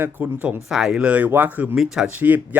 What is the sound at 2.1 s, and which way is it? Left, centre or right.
Speech, right.